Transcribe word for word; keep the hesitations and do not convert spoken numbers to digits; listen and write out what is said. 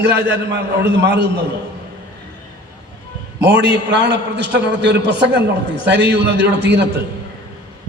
ശങ്കരാചാര്യന്മാർ അവിടുന്ന് മാറുന്നത്. മോഡി പ്രാണപ്രതിഷ്ഠ നടത്തിയ ഒരു പ്രസംഗം നടത്തി സരയൂ നദിയുടെ തീരത്ത്.